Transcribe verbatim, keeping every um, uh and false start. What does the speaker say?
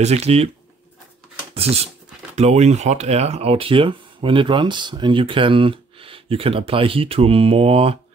Basically, this is blowing hot air out here when it runs, and you can you can apply heat to a more